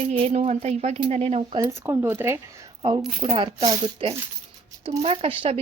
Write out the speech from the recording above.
ಏನು ಅಂತ ಇವಾಗಿಂದನೇ ನಾವು ಕಲಿಸ್ಕೊಂಡು ಹೋದರೆ ಅವ್ರಿಗೂ ಕೂಡ ಅರ್ಥ ಆಗುತ್ತೆ. ತುಂಬ ಕಷ್ಟ.